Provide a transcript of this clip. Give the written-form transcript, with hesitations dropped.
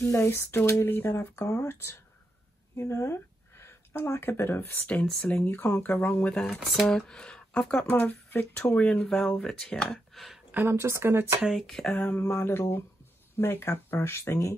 Lace doily that I've got, you know. I like a bit of stenciling, you can't go wrong with that. So I've got my Victorian velvet here, and I'm just going to take my little makeup brush thingy.